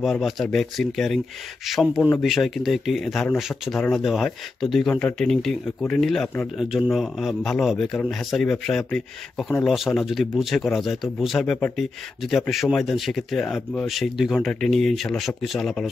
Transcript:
বাচ্চার vaccine, caring সম্পূর্ণ বিষয় কিন্তু একটি ধারণা, স্বচ্ছ ধারণা দেওয়া হয়। তো 2 ঘন্টার ট্রেনিংটি করে নিলে আপনার জন্য ভালো হবে, কারণ হ্যাচারি ব্যবসায় আপনি কখনো লস হয় না যদি বুঝে করা যায়। তো বোঝার ব্যাপারটি যদি আপনি সময় দেন, সেক্ষেত্রে সেই 2 ঘন্টার ট্রেনিং ইনশাল্লাহ সব কিছু আলাপ আলোচনা।